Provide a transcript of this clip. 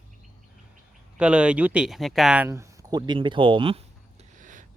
ก็เลยยุติในการขุดดินไปถม